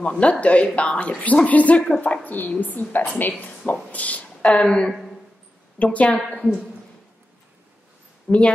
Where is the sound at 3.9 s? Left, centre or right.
Left.